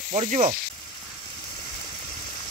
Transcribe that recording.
ପଡ଼ିଯିବ।